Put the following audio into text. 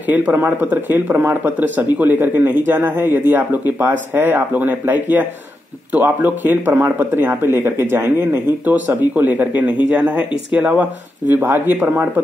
खेल प्रमाण पत्र सभी को लेकर के नहीं जाना है। यदि आप लोग के पास है, आप लोगों ने अप्लाई किया तो आप लोग खेल प्रमाण पत्र यहाँ पे लेकर के जाएंगे, नहीं तो सभी को लेकर के नहीं जाना है। इसके अलावा विभागीय प्रमाण